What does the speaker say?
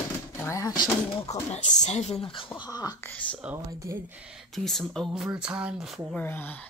And I actually woke up at 7 o'clock, so I did do some overtime before